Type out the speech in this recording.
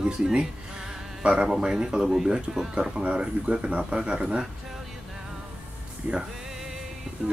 Di sini para pemainnya kalau gue bilang cukup terpengaruh juga. Kenapa? Karena ya.